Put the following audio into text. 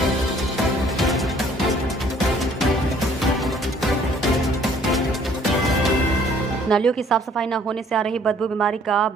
नालियों की साफ सफाई न होने से आ रही बदबू बीमारी का।